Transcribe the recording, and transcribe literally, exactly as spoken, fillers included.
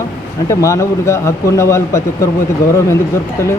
అంటే మానవుడిగా హక్కు ఉన్న వాళ్ళు ప్రతి ఒక్కరు పోతే గౌరవం ఎందుకు దొరుకుతలేదు?